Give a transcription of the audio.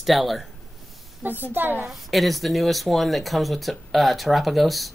Stellar. What's Stellar? It is the newest one that comes with Terapagos.